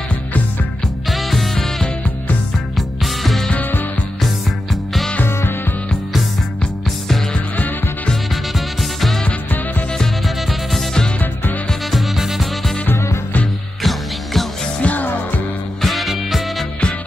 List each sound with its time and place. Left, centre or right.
1.1 s music: centre
3.0 s music: centre
7.5 s music: left
8.5 s music: centre
11.9 s music: centre
12.9 s music: left
13.8 s music: centre
14.8 s music: left
15.8 s music: centre